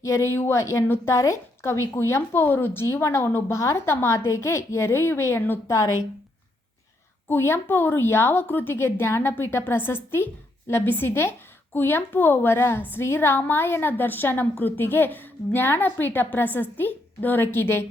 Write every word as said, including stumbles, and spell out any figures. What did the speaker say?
ಎರೆಯುವ ಎನ್ನುತ್ತಾರೆ. ಕವಿ ಕುವೆಂಪು ಅವರು ಜೀವನವನ್ನು ಭಾರತ ಮಾತೆಗೆ ಎರೆಯುವೆ ಎನ್ನುತ್ತಾರೆ. ಕುವೆಂಪು ಅವರು ಯಾವ ಕೃತಿಗೆ ಜ್ಞಾನಪೀಠ ಪ್ರಶಸ್ತಿ ಲಭಿಸಿದೆ? ಕುವೆಂಪು ಅವರ ಶ್ರೀರಾಮಾಯಣ ದರ್ಶನಂ ಕೃತಿಗೆ ಜ್ಞಾನಪೀಠ ಪ್ರಶಸ್ತಿ ದೊರಕಿದೆ.